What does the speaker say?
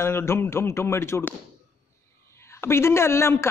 ഢും ഢും ഢും മേടിച്ചു കൊടുക്കും. അപ്പം ഇതിന്റെ എല്ലാം.